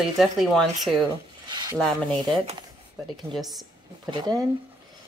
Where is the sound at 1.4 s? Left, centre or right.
Centre.